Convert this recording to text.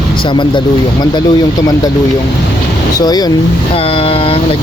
Sa Mandaluyong. Mandaluyong to Mandaluyong. So ayun,